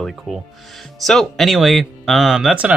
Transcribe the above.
Really cool. So anyway, that's enough.